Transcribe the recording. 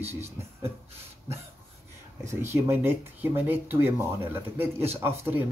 Hy sê, gee my net 2 maande, laat ek net eers aftree.